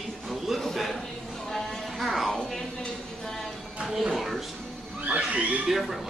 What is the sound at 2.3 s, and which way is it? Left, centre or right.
Music, centre.